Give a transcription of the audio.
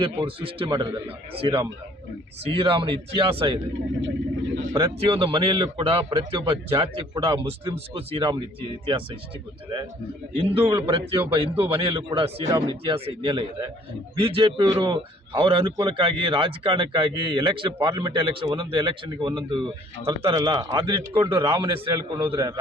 ಅವರು ಸೃಷ್ಟಿ ಮಾಡಿರೋದಲ್ಲ ಶ್ರೀರಾಮನ. ಶ್ರೀರಾಮನ ಇತಿಹಾಸ ಇದೆ. ಪ್ರತಿಯೊಂದು ಮನೆಯಲ್ಲೂ ಕೂಡ, ಪ್ರತಿಯೊಬ್ಬ ಜಾತಿ ಕೂಡ, ಮುಸ್ಲಿಮ್ಸ್ಗೂ ಶ್ರೀರಾಮನ ಇತಿಹಾಸ ಇಷ್ಟು ಗೊತ್ತಿದೆ. ಹಿಂದೂಗಳು ಪ್ರತಿಯೊಬ್ಬ ಹಿಂದೂ ಮನೆಯಲ್ಲೂ ಕೂಡ ಶ್ರೀರಾಮನ ಇತಿಹಾಸ ಹಿನ್ನೆಲೆ ಇದೆ. ಬಿಜೆಪಿಯವರು ಅವರ ಅನುಕೂಲಕ್ಕಾಗಿ, ರಾಜಕಾರಣಕ್ಕಾಗಿ, election, parliament election, ಒಂದೊಂದು ಎಲೆಕ್ಷನ್ಗೆ ಒಂದೊಂದು ತರ್ತಾರಲ್ಲ, ಅದನ್ನ ಇಟ್ಕೊಂಡು ರಾಮನ ಹೆಸರು ಹೇಳ್ಕೊಂಡು ಹೋದ್ರೆ.